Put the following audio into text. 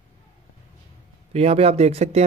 तो यहाँ पे आप देख सकते हैं।